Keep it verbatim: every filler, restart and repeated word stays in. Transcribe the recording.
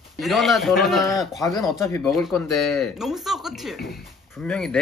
이러나 저러나 곽은 어차피 먹을 건데 너무 써, 그치? 분명히 내.